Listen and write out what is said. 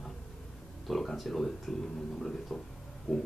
Todo lo cancelo, destruyo en el nombre de Cristo.